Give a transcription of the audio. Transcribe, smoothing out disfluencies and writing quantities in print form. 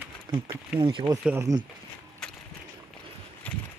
Kann man nicht rauswerfen.